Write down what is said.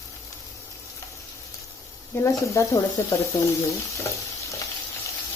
याला सुद्धा थोडंसं परतवून घेऊ.